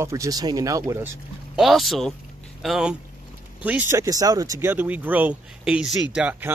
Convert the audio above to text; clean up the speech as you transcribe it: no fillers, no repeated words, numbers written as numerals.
For just hanging out with us. Also, please check us out at togetherwegrowaz.com.